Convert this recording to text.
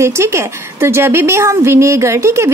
ठीक है, तो जब भी हम विनेगर, ठीक है,